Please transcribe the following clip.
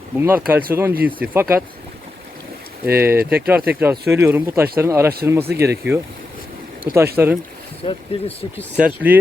Bunlar kalsedon cinsi fakat tekrar tekrar söylüyorum, bu taşların araştırılması gerekiyor. Bu taşların Sertliği 8. Sertliği.